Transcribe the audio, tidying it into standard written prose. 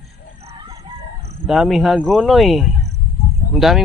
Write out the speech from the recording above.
Daming hagunoy. Ang daming.